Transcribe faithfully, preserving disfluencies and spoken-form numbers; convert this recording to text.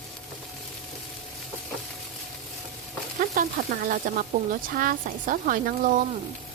ขั้นตอนถัดมาเราจะมาปรุงรสชาติใส่ซอสหอยนางรม